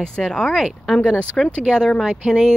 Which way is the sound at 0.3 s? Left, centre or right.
Left.